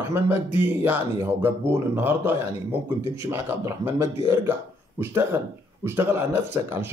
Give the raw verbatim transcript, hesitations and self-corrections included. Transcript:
الرحمن مجدي يعني هو جاب جون النهارده، يعني ممكن تمشي معاك عبد الرحمن مجدي، ارجع واشتغل واشتغل على نفسك علشان.